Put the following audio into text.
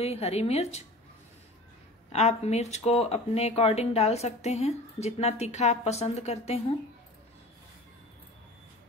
हरी मिर्च। आप मिर्च को अपने अकॉर्डिंग डाल सकते हैं, जितना तीखा आप पसंद करते हो।